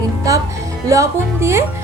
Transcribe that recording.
3 cup লবণ দিয়ে।